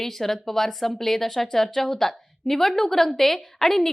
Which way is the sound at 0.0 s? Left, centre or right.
Centre.